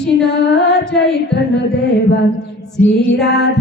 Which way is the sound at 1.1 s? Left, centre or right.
Left.